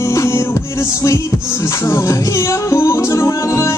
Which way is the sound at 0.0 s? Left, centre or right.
Left.